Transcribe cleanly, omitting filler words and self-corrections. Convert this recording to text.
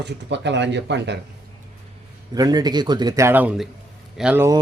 చుట్టుపక్కల అని చెప్పి అంటారు. రెండింటికి కొద్దిగా తేడా ఉంది.